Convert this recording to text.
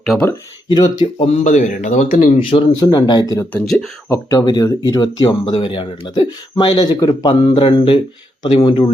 October 29 വരെയുണ്ട്. അതുപോലെ തന്നെ ഇൻഷുറൻസും 2025 ഒക്ടോബർ 29 വരെയാണുള്ളത്. മൈലേജൊക്കെ ഒരു 12-13.